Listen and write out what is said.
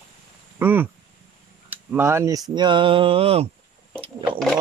Manisnya. Ya Allah.